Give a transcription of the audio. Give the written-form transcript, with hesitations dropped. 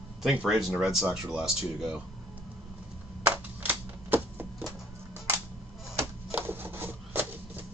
I think Braves and the Red Sox were the last two to go.